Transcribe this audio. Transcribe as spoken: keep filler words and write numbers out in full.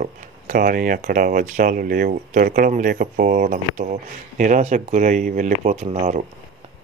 కానీ అక్కడ వజ్రాలు లేవు. దొరకడం లేకపోవడంతో నిరాశకు గురై వెళ్ళిపోతున్నారు.